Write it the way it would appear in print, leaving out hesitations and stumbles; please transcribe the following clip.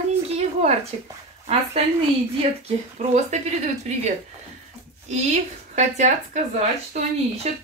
Маленький ягуарчик. Остальные детки просто передают привет. И хотят сказать, что они ищут.